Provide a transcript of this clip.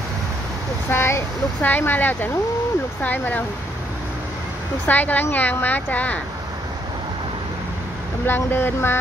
ลูกชายมาแล้วจ้ะ นู่น ลูกชายมาแล้ว ลูกชายกำลังย่างมาจ้า กำลังเดินมา